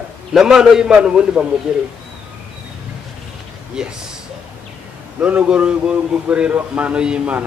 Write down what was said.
Na Mpano y'Imana ubundi bamugereho. Yes, none ubwo ngubwo rero Mpano y'Imana.